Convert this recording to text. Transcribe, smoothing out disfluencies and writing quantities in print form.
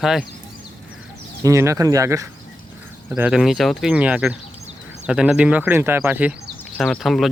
થાય અહીંયા નખંદી આગળ. અત્યારે નીચે ઉતરી અહીંયા આગળ. અત્યારે નદીમાં રખડીને થાય પાછી સામે થંભલો.